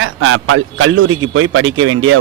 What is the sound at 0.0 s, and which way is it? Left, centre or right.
A man's voice, right.